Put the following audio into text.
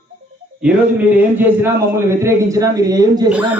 ఈరోజు మీరు ఏం చేసినా, మమ్మల్ని వ్యతిరేకించినా, మీరు ఏం చేసినా.